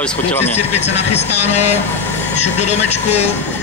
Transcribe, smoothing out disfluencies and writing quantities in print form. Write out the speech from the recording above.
Kluci z Cirkvice nachystáno, šup do domečku.